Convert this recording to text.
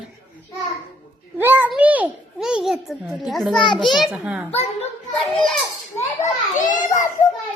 मी घेतो तुला. तिकडं जाऊन बसायचं, हा. बंदूक पडलं.